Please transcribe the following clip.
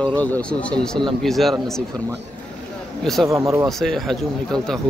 और रोज़ रसूल सल्लल्लाहु अलैहि वसल्लम की ज़ियारत नसीब फरमाए। ये सफ़ा मरवा से हजूम निकलता हुआ।